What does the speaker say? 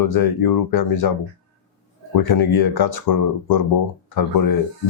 যে ইউরোপে আমি যাব, ওইখানে গিয়ে কাজ করব, তারপরে।